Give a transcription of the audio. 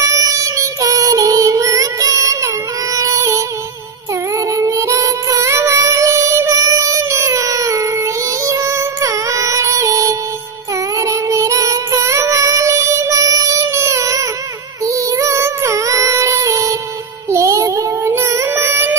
करे माँ के डारे, धर्म रखवाली बहन आई हो खाड़े, धर्म रखवाली बहन आई हो खाड़े, लेबू ना।